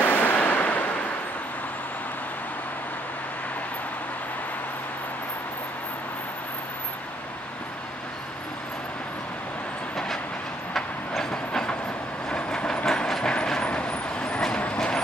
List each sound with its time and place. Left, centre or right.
0.0 s a sound: left
10.7 s train: centre
12.8 s vehicle: centre